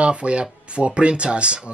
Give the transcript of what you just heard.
For printers.